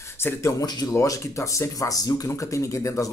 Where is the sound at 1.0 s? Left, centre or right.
Left.